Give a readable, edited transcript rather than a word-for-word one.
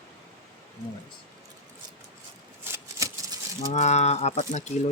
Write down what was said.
Ano guys. Mga 4 na kilo.